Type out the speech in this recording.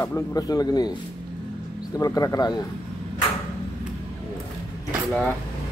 Belum profesional lagi nih. Setebal kerak-keraknya. Itulah.